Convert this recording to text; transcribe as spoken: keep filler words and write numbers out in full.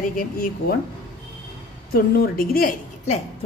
ഈ കോൺ തൊണ്ണൂറ് ഡിഗ്രി ആയിരിക്കും അല്ലേ?